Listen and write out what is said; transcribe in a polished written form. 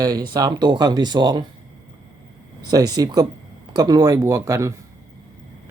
สามตัวครั้งที่สอง ใส่10กับหน่วยบวกกัน